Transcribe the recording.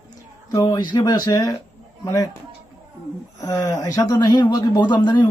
तो इसकी वजह से माने ऐसा तो नहीं हुआ कि बहुत आमदनी।